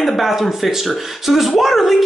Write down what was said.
The bathroom fixture. So this water leaking.